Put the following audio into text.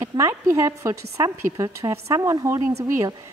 It might be helpful to some people to have someone holding the wheel.